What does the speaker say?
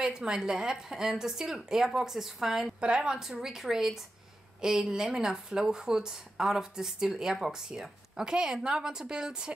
My lab, and the steel airbox is fine, but I want to recreate a laminar flow hood out of the steel airbox here. Okay, and now I want to build